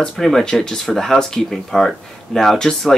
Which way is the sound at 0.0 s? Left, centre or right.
Centre.